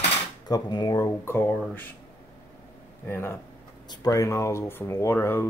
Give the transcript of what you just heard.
A couple more old cars, and a spray nozzle from a water hose.